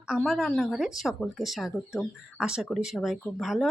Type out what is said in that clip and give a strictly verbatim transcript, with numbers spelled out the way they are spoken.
আমার রান্নাঘরে সকলকে স্বাগতম। আশা করি সবাই খুব ভালো।